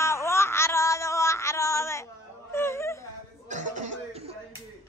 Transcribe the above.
Waa xarooday, waa xarooday.